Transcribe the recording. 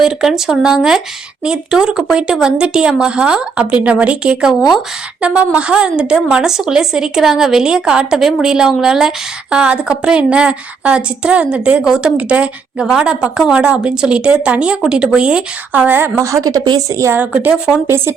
போயிருக்கேன்னு சொன்னாங்க, நீ டூருக்கு போயிட்டு வந்துட்டியா மகா அப்படின்ற மாதிரி கேட்கவும் நம்ம மகா இருந்துட்டு மனசுக்குள்ளே சிரிக்கிறாங்க. வெளியே காட்டவே முடியல அவங்களால. அதுக்கப்புறம் என்ன, சித்ரா இருந்துட்டு கௌதம் கிட்ட இங்கே வாடா பக்கம் வாடா அப்படின்னு சொல்லிட்டு தனியாக கூட்டிகிட்டு போய் அவ மகா கிட்ட பேசி யாருக்கிட்டே ஃபோன் பேசிட்டு.